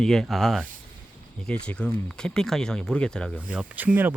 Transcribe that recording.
이게 지금 캠핑카인지 정확히 모르겠더라고요. 근데 옆 측면을.